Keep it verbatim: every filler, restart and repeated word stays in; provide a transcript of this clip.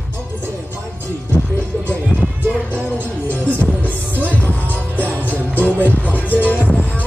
Uncle Sam, Mike G, in the band. Don't matter who is. This one is slam. five thousand booming. Yeah.